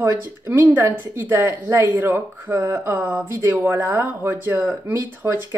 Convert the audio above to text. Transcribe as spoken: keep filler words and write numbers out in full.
Hogy mindent ide leírok a videó alá, hogy mit, hogy kell.